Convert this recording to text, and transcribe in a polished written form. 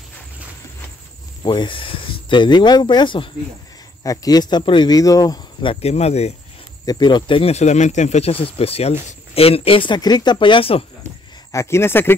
Pues te digo algo, payaso. Diga. Aquí está prohibido la quema de pirotecnia solamente en fechas especiales. En esta cripta, payaso. Aquí en esta cripta.